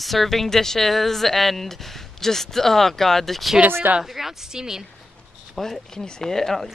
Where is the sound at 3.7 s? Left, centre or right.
Right.